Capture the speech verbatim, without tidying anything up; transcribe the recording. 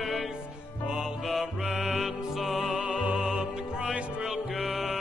All the ransomed Christ will